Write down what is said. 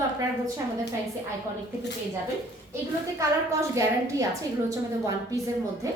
আপনারা হচ্ছে আমাদের ফ্যান্সি আইকনিক থেকে পেয়ে যাবেন। এগুলোতে কালার কস্ট guarantee আছে। এগুলো হচ্ছে আমাদের ওয়ান পিসের মধ্যে।